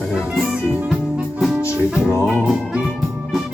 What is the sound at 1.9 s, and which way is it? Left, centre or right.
Music, centre.